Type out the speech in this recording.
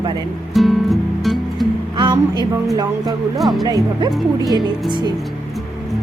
পারেন। আম এবং লঙ্কাগুলো আমরা এইভাবে পুড়িয়ে নিচ্ছি।